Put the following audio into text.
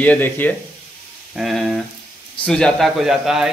ये देखिए सुजाता को जाता है।